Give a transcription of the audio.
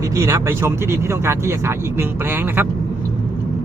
พี่ๆนะครับไปชมที่ดินที่ต้องการที่จะขายอีกหนึ่งแปลงนะครับ